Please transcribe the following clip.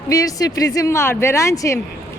Bir sürprizim var Berenciğim.